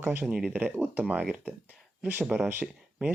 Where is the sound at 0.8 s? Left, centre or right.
Right.